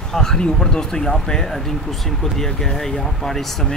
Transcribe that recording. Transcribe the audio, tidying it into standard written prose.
आखिरी ओवर दोस्तों यहाँ पे रिंकू सिंह को दिया गया है। यहाँ पर इस समय।